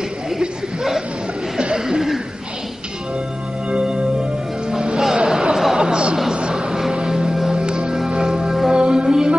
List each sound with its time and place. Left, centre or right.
1.6 s chuckle: centre
3.7 s music: centre